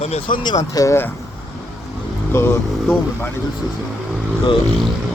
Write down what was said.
그러면 손님한테 그 도움을 많이 줄 수 있어요.